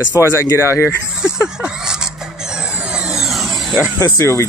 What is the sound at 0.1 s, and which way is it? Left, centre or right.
Speech, left.